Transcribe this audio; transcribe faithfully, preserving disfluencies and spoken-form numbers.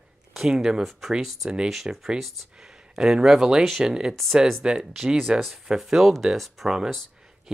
kingdom of priests, a nation of priests. And in Revelation, it says that Jesus fulfilled this promise.